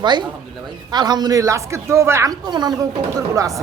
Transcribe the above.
ভাই। আলহামদুলিল্লাহ ভাই। আলহামদুলিল্লাহ। আজকে তো ভাই আনকমন আনকমন কবুতরগুলো আছে।